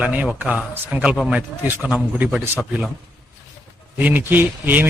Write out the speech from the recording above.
ఒక సంకల్పం అయితే తీసుకున్నాం గుడిబడి సభ్యులం. దీనికి ఏమి